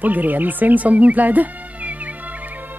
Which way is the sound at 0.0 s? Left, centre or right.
Right.